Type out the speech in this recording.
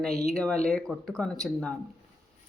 ఈగవలె కొట్టుకొనుచున్నాను.